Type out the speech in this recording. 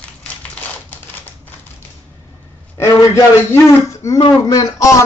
And we've got a youth movement.